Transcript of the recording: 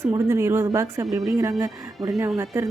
முடிஞ்சிடும், 20 பாக்ஸ் அப்படி இப்படிங்கிறாங்க. உடனே அவங்க அத்தை.